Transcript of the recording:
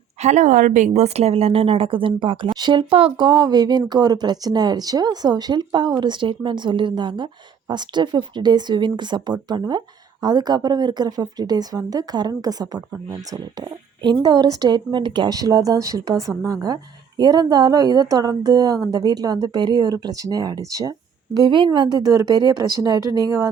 Hello all, Bigg Boss லெவலில் என்ன நடக்குதுன்னு பார்க்கலாம். ஷில்பாவுக்கும் விவினுக்கும் ஒரு பிரச்சனை ஆயிடுச்சு. ஸோ ஷில்பா ஒரு ஸ்டேட்மெண்ட் சொல்லியிருந்தாங்க, ஃபஸ்ட்டு 50 டேஸ் விவினுக்கு சப்போர்ட் பண்ணுவேன், அதுக்கப்புறம் இருக்கிற 50 டேஸ் வந்து கரனுக்கு சப்போர்ட் பண்ணுவேன்னு சொல்லிட்டு. இந்த ஒரு ஸ்டேட்மெண்ட் கேஷுவலாக தான் ஷில்பா சொன்னாங்க. இருந்தாலும் இதை தொடர்ந்து அந்த வீட்டில் வந்து பெரிய ஒரு பிரச்சனை ஆயிடுச்சு. விவின் வந்து இது ஒரு பெரிய பிரச்சனை ஆகிட்டு நீங்கள்.